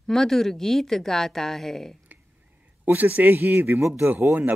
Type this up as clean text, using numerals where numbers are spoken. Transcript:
मधुर गीत गाता है। उससे ही विमुग्ध हो।